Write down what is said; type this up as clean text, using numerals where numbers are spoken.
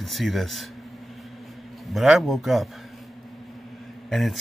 See this, but I woke up and it's